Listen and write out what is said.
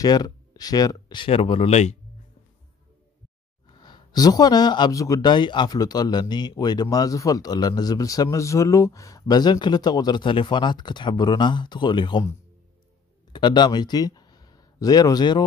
Share share share በሉለይ። ዝኾነ ኣብዚ ጉዳይ ኣፍልጦ ኣለኒ ወይ ድማ ዝፈልጦ ኣለኒ ዝብል ሰብ ምስ ዝህሉ በዘን ክልተ ቁፅሪ ቴሌፎናት ክትሕብሩና ትኽእሉ ኢኹም። ቀዳመይቲ 00።